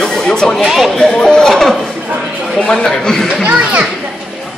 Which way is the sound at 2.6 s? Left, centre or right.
Centre.